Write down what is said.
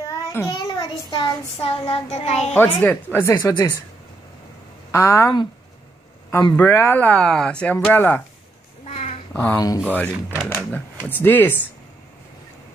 Again, what is the sound of the tiger? What's that? What's this? What's this? Umbrella. Say umbrella. Ba. Ang galing talaga. What's this?